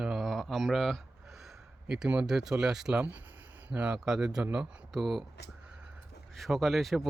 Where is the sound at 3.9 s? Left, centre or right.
Centre.